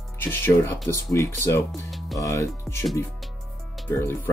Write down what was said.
just showed up this week, so it should be fairly fresh.